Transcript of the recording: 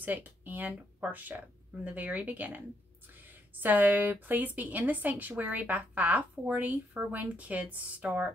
And worship from the very beginning. So please be in the sanctuary by 5:40 for when kids start.